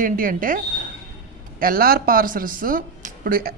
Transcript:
ఏంటి అంటే ఎల్ఆర్ పార్సర్స్ ఇప్పుడు.